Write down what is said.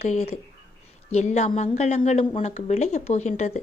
இது. எல்லா மங்களங்களும் உனக்கு விளையப் போகின்றது.